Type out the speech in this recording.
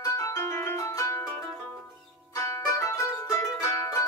(no speech)